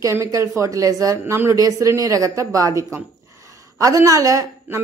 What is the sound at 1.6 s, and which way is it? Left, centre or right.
A woman's voice, right.